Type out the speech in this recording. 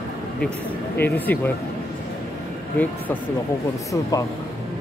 レクサス LC500。レクサスが誇るスーパーカー。